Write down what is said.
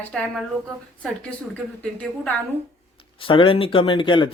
टायमाला लोक सटके सुटके होते, ते कुठं आणू? सगळ्यांनी कमेंट केलं.